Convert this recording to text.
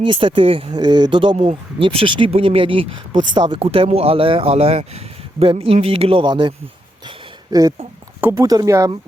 Niestety do domu nie przyszli, bo nie mieli podstawy ku temu, ale byłem inwigilowany. Komputer miałem.